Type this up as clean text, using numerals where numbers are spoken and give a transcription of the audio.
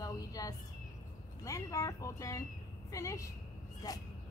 So we just landed our full turn, finish, step.